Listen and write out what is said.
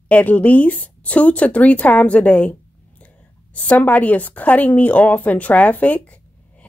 At least 2 to 3 times a day, somebody is cutting me off in traffic.